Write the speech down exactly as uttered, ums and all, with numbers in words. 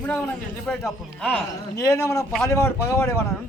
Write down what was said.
మనం వెళ్ళిపోయేటప్పుడు నేనేమన్నా పాలివాడు పగవాడేవాడు.